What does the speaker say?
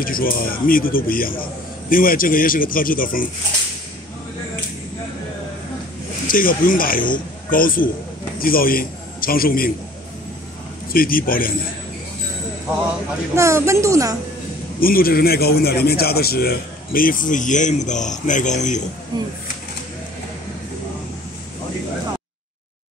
就说密度都不一样的。另外，这个也是个特制的封，这个不用打油，高速、低噪音、长寿命，最低保2年。那温度呢？温度这是耐高温的，里面加的是美孚 EM 的耐高温油。